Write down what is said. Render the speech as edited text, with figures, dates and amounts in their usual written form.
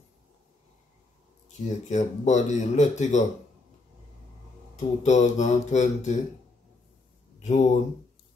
Cake your body, let it go. 2020, June.